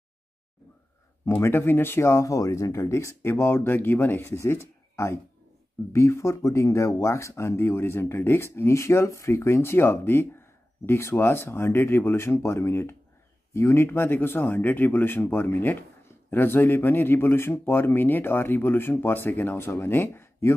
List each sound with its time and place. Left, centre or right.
1.2 s speech: left